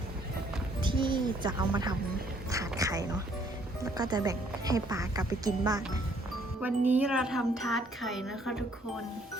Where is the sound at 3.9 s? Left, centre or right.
Centre.